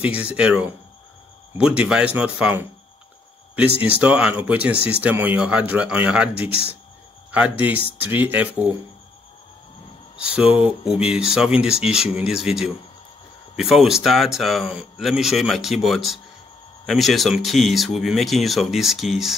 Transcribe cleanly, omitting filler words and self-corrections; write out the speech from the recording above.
Fix this error. Boot device not found. Please install an operating system on your hard drive, on your hard disk. Hard disk 3FO. So we'll be solving this issue in this video. Before we start, let me show you my keyboard. Let me show you some keys. We'll be making use of these keys.